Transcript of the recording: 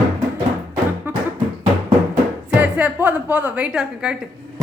சரி சரி, போதும் போதும், வெயிட்டாக இருக்கு கழட்டு.